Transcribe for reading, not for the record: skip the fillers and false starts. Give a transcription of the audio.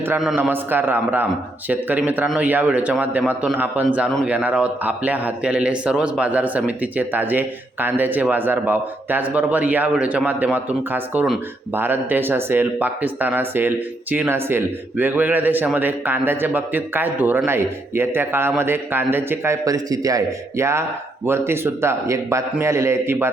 मित्रांनो नमस्कार, रामराम. शेतकरी मित्रांनो, या व्हिडिओच्या माध्यमातून आपण जाणून घेणार आहोत आपल्या हाती आलेले सर्वच बाजार समितीचे ताजे कांद्याचे बाजारभाव. त्याचबरोबर या व्हिडिओच्या माध्यमातून खास करून भारत देश असेल, पाकिस्तान असेल, चीन असेल, वेगवेगळ्या देशामध्ये कांद्याच्या बाबतीत काय धोरण आहे, येत्या काळामध्ये कांद्याची काय परिस्थिती आहे, यावरती सुद्धा एक बातमी आलेली आहे. ती बातमी.